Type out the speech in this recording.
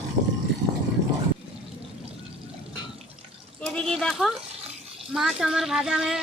এদিকে দেখো মাছ আমার ভাজা হয়ে।